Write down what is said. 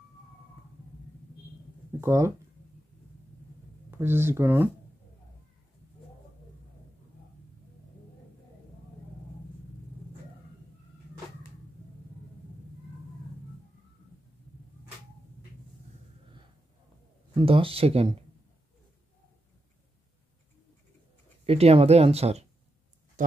Equal 25 গুণন 10 second. এটি আমাদের অ্যান্সার।